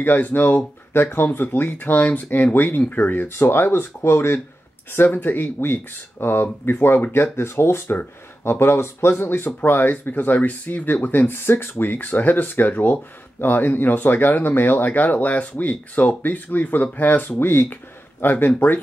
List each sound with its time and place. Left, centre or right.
0.0 s speech: left
1.1 s speech: left
3.3 s speech: left
4.9 s speech: left
7.3 s speech: left
9.2 s speech: left
11.1 s speech: left